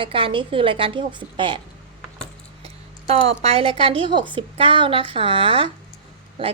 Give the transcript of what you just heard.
ายการนี้คือรายการที่ 68 ต่อไปรายการที่ 69 นะคะ ราย